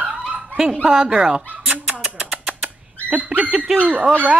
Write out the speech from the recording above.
Pink Paw Girl. Pink Paw Girl. All right.